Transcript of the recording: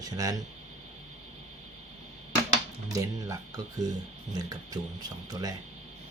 ฉะนั้น เน้นหลักก็คือ 1 กับ 0 2 ตัวแรก